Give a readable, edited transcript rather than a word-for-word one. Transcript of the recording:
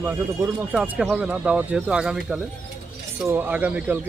মাংস। তো গরুর মাংস আজকে হবে না, দাওয়াত যেহেতু আগামীকালে, তো আগামীকালকে।